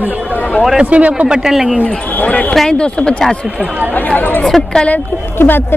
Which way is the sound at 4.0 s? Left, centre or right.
Left.